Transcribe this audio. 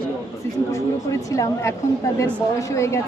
Season 2 শুরু করেছিলাম, এখন তাদের বয়স হয়ে গেছে।